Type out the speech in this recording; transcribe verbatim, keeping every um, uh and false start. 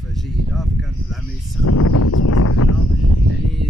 جيدة، فكانت العملية الاستقبال كانت مزيانه يعني.